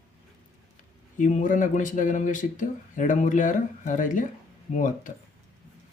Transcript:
ಈ ಮೂರನ್ನು ಗುಣಿಸಿದಾಗ ನಮಗೆ ಎಷ್ಟು ಸಿಕ್ತು? ಎರಡು ಮೂರಲೆ ಆರು, ಆರೈದಲೆ 30.